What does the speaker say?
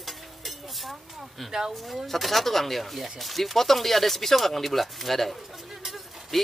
Daun. Satu-satu Kang dia. Iya, siap. Dipotong, di ada pisau nggak Kang dibelah? Nggak ada ya? Di